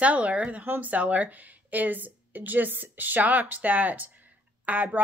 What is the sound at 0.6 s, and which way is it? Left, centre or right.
Speech, right.